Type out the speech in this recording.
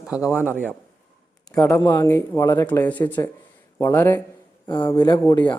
ഭഗവാൻ അറിയാം. കടം വാങ്ങി വളരെ ക്ലേശിച്ച് വളരെ വില കൂടിയ